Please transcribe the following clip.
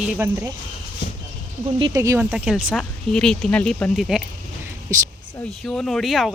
ಇಲ್ಲಿ ಬಂದರೆ ಗುಂಡಿ ತೆಗೆಯುವಂಥ ಕೆಲಸ ಈ ರೀತಿನಲ್ಲಿ ಬಂದಿದೆ. ಇಷ್ಟು ಅಯ್ಯೋ ನೋಡಿ.